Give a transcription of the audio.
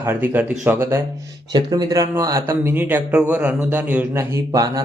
हार्दिक हार्दिक स्वागत आहे. शेतकरी मित्रांनो, आता मिनी ट्रॅक्टरवर अनुदान योजना ही पाहणार.